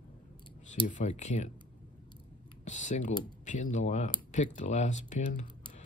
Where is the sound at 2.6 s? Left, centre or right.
Left.